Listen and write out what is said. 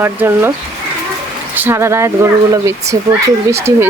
জন্য। সারা রাত গরুগুলো বিচ্ছে, প্রচুর বৃষ্টি হয়েছে।